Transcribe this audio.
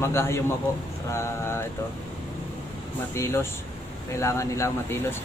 Maghahayuma po para ito matilos. Kailangan nila matilos.